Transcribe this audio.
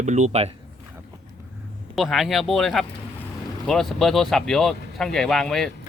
บรรลุไปครับ โทรหาเฮียโบเลยครับ เบอร์โทรศัพท์เดี๋ยวช่างใหญ่วางไว้